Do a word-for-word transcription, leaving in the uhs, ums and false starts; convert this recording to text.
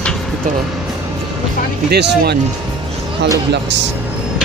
Ito oh. This one, hollow blocks.